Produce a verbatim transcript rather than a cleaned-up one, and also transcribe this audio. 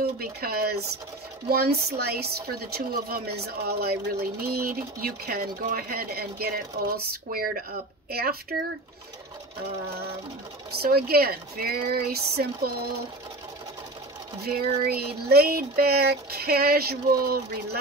Because one slice for the two of them is all I really need. You can go ahead and get it all squared up after. Um, so again, very simple, very laid back, casual, relaxed.